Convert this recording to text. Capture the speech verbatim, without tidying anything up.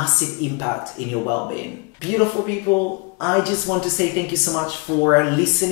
Massive impact in your well-being. Beautiful people, I just want to say thank you so much for listening.